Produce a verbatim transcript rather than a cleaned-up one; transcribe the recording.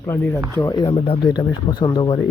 প্রাণী রাজ্য, আমার দাদু এটা বেশ পছন্দ করে।